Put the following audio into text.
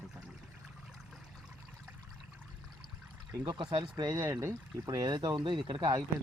ఇంకొకసారి స్ప్రే చేయండి. ఇప్పుడు ఏదైతే ఉందో ఇది ఇక్కడికే ఆగిపోయింది.